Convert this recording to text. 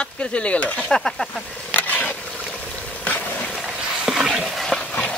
করে চলে গেল।